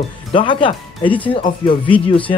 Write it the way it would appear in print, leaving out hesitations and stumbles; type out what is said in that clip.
Don haka editing of your videos.